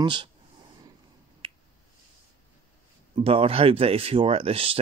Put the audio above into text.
But I'd hope that if you're at this